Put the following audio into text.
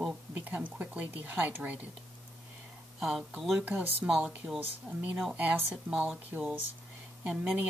Will become quickly dehydrated. Glucose molecules, amino acid molecules, and many